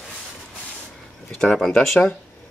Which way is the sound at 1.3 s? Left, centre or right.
Centre.